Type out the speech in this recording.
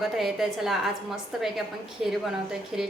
आहे. तर चला, आज मस्तपैकी आपण खीर बनवतोय. खीर.